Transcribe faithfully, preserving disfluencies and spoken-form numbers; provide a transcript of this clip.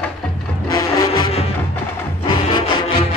(no speech)